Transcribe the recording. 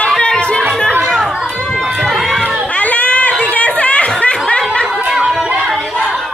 Friendship na. Ala, tigasa!